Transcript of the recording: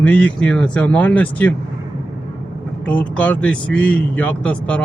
Не їхньої національності. Тут кожен свій як-то старається.